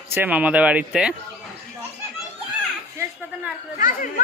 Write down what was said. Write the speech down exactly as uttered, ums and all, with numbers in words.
হচ্ছে মামাদের বাড়িতে।